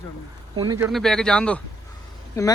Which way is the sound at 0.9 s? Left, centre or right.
Centre.